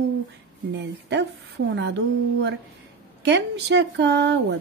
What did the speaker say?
نلتف ندور، كم شكا.